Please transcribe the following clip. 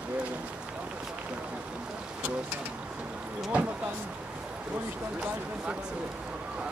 Die holen wir dann, hole ich dann gleich, wenn es soweit ist.